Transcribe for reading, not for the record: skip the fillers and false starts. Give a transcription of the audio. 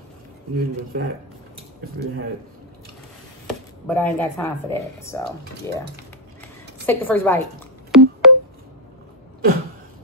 You'd have been fat if you had it. But I ain't got time for that. So, yeah. Let's take the first bite.